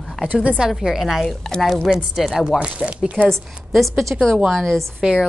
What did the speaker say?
I took this out of here and I rinsed it, I washed it, because this particular one is